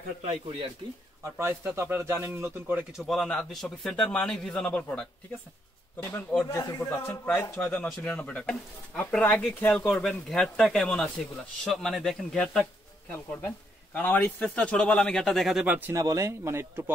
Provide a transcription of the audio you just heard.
Try করি আর কি। আর প্রাইসটা তো আপনারা জানেন, নতুন করে কিছু বলা না, আজমির শপিং সেন্টার মানে রিজনেবল প্রোডাক্ট, ঠিক আছে? তো এবং গর্জিয়াসের উপর পাচ্ছেন, প্রাইস 6999 টাকা। আপনারা আগে খেয়াল করবেন ঘেরটা কেমন আছে এগুলা, মানে দেখেন ঘেরটা খেয়াল করবেন, কারণ আমার স্পেসটা ছোট বলে আমি ঘেরটা দেখাতে পারছি না বলে, মানে একটু।